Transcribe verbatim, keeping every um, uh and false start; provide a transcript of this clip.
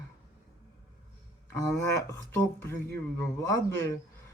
Але хто привів до влади?